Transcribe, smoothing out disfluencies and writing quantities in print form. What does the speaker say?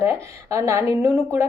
ನಾನು ಇನ್ನೂ ಕೂಡ.